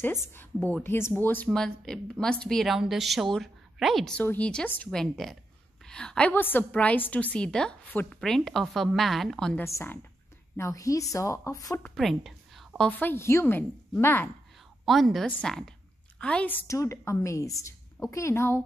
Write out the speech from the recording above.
His boat. His boat must be around the shore, right? So he just went there. I was surprised to see the footprint of a man on the sand. Now he saw a footprint of a human man on the sand. I stood amazed. Okay, now.